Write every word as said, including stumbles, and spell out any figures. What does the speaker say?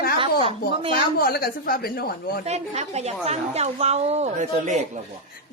ฟ้าบอกบอกฟ้าบอกแล้วก็สิฟ้าไปนอนบ่ แฟนคลับก็อยากฟังเจ้าเว้า ได้ตัวเลขแล้วบ่